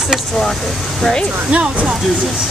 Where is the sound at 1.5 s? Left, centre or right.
Right.